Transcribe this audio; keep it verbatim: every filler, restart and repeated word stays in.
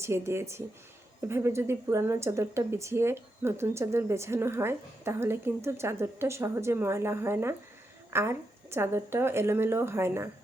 বিছিয়ে দিয়েছি। এভাবে যদি পুরানো চাদরটা বিছিয়ে নতুন চাদর বেছানো হয়, তাহলে কিন্তু চাদরটা সহজে ময়লা হয় না আর চাদরটাও এলোমেলো হয় না।